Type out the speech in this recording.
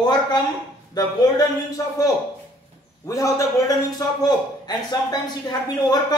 Overcome the golden wings of hope. We have the golden wings of hope, and sometimes it had been overcome.